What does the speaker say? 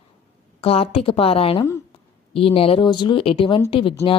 కార్తీక పారాయణం ఈ నెల రోజులు ఎటువంటి విఘ్నాలు.